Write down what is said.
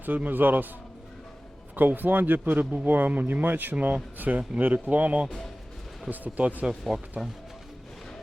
Це ми зараз в Кауфланді перебуваємо, Німеччина, це не реклама, констатація факта.